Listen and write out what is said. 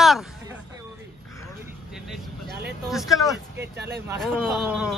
किसके?